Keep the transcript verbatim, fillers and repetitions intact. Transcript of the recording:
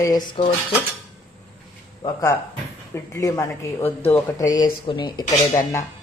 వేసుకోవచ్చు. ఒక ఇడ్లీ మనకి వద్దు, ఒక ట్రై వేసుకుని ఇక్కడ ఏదన్నా.